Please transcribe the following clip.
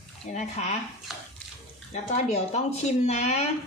นี่นะคะ แล้วก็เดี๋ยวต้องชิมนะ